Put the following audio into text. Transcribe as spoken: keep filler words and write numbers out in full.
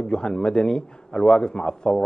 المدني الواقف مع الثورة.